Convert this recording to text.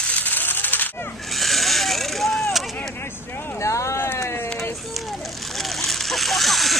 Nice job. Nice.